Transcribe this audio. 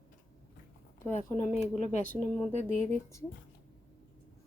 তো এখন আমি এগুলো বেসনের মধ্যে দিয়ে দিচ্ছি।